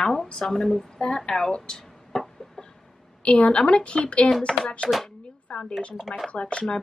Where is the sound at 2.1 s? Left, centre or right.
Centre.